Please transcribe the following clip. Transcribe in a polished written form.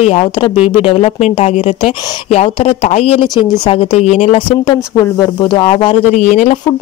ಯಾವ ಥರ baby development ಆಗಿರುತ್ತೆ, ಯಾವ ಥರ ತಾಯಿಯಲ್ಲಿ ಚೇಂಜಸ್ ಆಗುತ್ತೆ, ಏನೆಲ್ಲ ಸಿಂಪ್ಟಮ್ಸ್ಗಳು ಬರ್ಬೋದು, ಆ ವಾರದಲ್ಲಿ ಏನೆಲ್ಲ ಫುಡ್.